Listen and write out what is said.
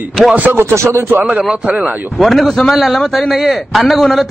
Muu asagu tashadu intuu annaga noo talinayo? War ninku Somaliland lama talinaye, annagu nala.